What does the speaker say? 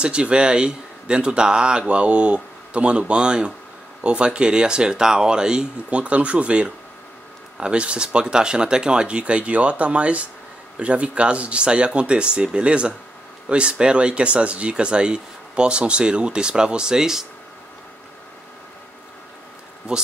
Você tiver aí dentro da água ou tomando banho, ou vai querer acertar a hora aí enquanto tá no chuveiro. Às vezes vocês podem estar achando até que é uma dica idiota, mas eu já vi casos disso aí acontecer, beleza? Eu espero aí que essas dicas aí possam ser úteis para vocês.